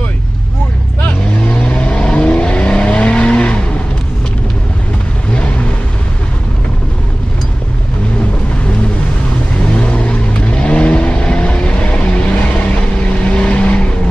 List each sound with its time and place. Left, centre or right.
1.0 s vehicle: left
5.3 s vehicle: left
9.8 s vehicle: left